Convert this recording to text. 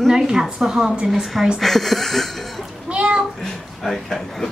No cats were harmed in this process. Meow. Okay.